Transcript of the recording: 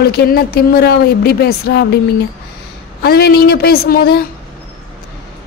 அவளுக்கு என்ன திமிரா, அவள் எப்படி பேசுகிறா அப்படிம்பீங்க. அதுவே நீங்கள் பேசும்போது.